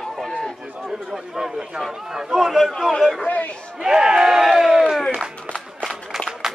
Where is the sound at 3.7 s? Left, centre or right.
Centre.